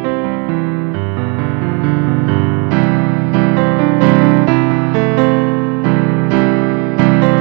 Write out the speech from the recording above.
(no speech)